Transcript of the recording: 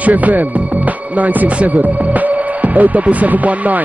FM 967 07719.